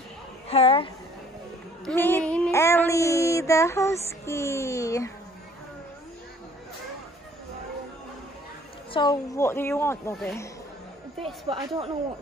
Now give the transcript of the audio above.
Her. Meet Ellie the Husky. So what do you want, Bobby? This, but I don't know what.